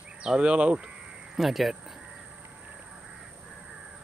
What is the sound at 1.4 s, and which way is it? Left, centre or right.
Speech, centre.